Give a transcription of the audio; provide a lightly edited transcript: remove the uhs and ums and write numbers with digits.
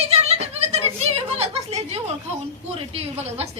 विचारलं का तरी टीव्ही बघत बसले, जेवण खाऊन पोरे टीव्ही बघत बसले.